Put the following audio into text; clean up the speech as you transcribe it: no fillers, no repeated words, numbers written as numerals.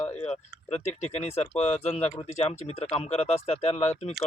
प्रत्येक ठिकाणी सर्प जनजागृतीचे आमचे मित्र काम करत असतात, त्यांना तुम्ही.